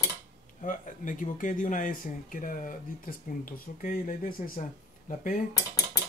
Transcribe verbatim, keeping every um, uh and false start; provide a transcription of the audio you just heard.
Ah, me equivoqué, di una S, que era, di tres puntos. Ok, la idea es esa. La P.